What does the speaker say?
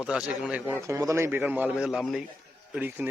আছে, কোনো ক্ষমতা নেই, বেকার মাল মেরে লাভ নেই, রিস্ক।